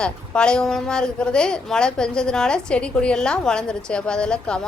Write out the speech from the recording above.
பாலைவனமாக இருக்கிறது மழை பெஞ்சதுனால செடி கொடியெல்லாம் வளர்ந்துருச்சு. அப்போ அதெல்லாம் கமா.